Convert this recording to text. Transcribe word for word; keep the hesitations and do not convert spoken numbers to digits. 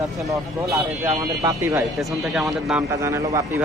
যাচ্ছে লটকল। আর এই যে আমাদের বাপি ভাই পেছন থেকে আমাদের দামটা জানালো বাপি।